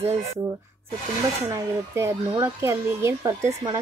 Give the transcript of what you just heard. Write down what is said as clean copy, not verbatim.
So ತುಂಬ ಚೆನ್ನಾಗಿರುತ್ತೆ ಅದು ನೋಡೋಕ್ಕೆ. ಅಲ್ಲಿ ಏನು ಪರ್ಚೇಸ್ ಮಾಡೋಕ್ಕೆ.